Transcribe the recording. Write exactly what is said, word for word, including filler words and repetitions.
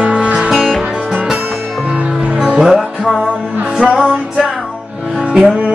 Well, I come from down in